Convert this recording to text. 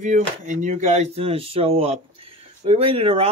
You and you guys didn't show up. We waited around.